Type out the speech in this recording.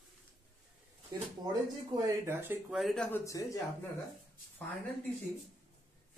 এরপরে যে কোয়ারিটা, সেই কোয়ারিটা হচ্ছে যে আপনারা ফাইনাল টিচিং।